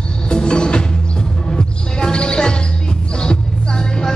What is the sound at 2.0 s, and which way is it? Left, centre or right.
Music, left.